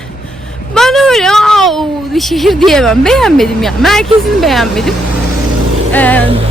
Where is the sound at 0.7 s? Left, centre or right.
Centre.